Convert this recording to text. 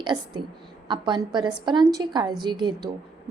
असते. आपण परस्परांची काळजी घेतो.